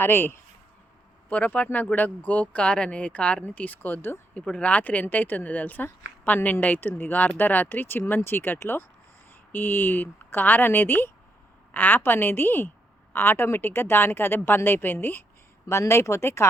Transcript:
అరే పొరపాటున కూడా గో కార్ అనే కార్ని తీసుకోవద్దు. ఇప్పుడు రాత్రి ఎంత అవుతుందో తెలుసా? 12 అవుతుంది. ఇగో అర్ధరాత్రి చిమ్మన్ చీకట్లో ఈ కార్ అనేది యాప్ అనేది ఆటోమేటిక్గా దానికి అదే బంద్ అయిపోయింది. బంద్ అయిపోతే.